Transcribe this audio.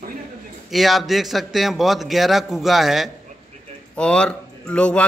ये आप देख सकते हैं बहुत गहरा कुआं है और लोग।